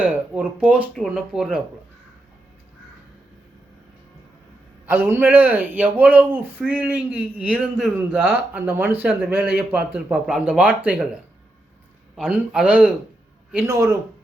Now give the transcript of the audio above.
ஒரு போஸ்ட் ஒன்று போடுறாப்புல. அது உண்மையிலே எவ்வளவு ஃபீலிங் இருந்திருந்தால் அந்த மனுஷன் அந்த வேலையை பார்த்துருப்பாப்புல. அந்த வார்த்தைகளை அதாவது இன்னொரு.